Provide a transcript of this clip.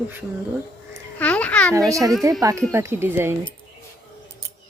খুব সুন্দর। আর সাদা শাড়িতে পাখি পাখি ডিজাইন।